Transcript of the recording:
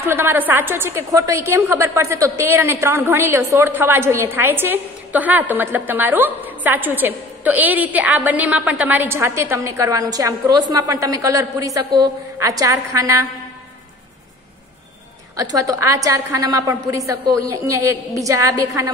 દાખલો તમારો સાચો છે કે ખોટો એ કેમ ખબર પડશે? તો 13 અને 3 ગણી લો, 16 થવા જોઈએ, થાય છે? તો હા, તો મતલબ તમારું સાચું છે. તો એ રીતે આ બંનેમાં પણ તમારી જાતે તમને કરવાનું છે. આમ ક્રોસમાં પણ તમે કલર પૂરી શકો આ ચાર ખાના, અથવા તો આ ચાર ખાનામાં પણ પૂરી શકો. અહીંયા એક બીજા આ બે ખાના.